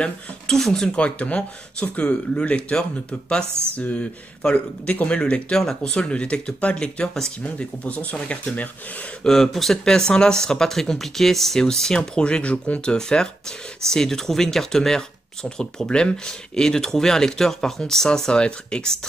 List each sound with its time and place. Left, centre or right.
0.0 s speech: centre
7.4 s speech: left
9.2 s speech: centre; by 12.9 s left
12.9 s speech: centre